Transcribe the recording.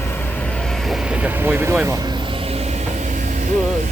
โอ้ เดี๋ยวจะโกยไปด้วยป่ะ